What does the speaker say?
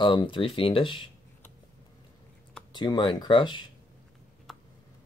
3 Fiendish, 2 Mind Crush,